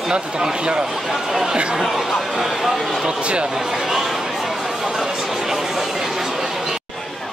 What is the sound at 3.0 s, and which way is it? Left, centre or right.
Speech, right.